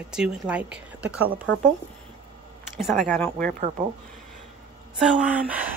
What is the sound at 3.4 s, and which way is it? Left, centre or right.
Speech, right.